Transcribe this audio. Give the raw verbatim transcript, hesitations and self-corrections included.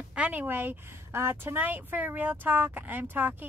Anyway, uh, tonight for Real Talk, I'm talking